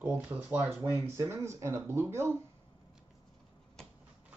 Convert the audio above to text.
Gold for the Flyers, Wayne Simmonds, and a Bluegill.